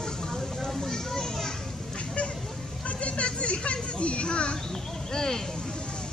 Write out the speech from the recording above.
他在自己看自己哈。对。